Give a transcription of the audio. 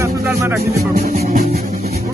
Totalman na kini bokk.